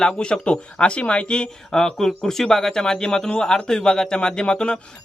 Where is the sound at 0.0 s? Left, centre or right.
Left.